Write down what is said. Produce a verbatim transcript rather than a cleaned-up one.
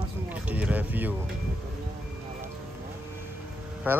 Di review.